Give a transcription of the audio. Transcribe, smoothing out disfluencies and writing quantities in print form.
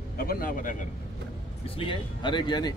अपन नाम अदा कर रहे हैं। इसलिए हर एक यानी।